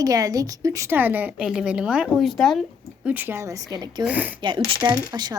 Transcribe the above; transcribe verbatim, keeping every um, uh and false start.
Geldik. üç tane eldiveni var. O yüzden üç gelmesi gerekiyor. Yani üçten aşağı.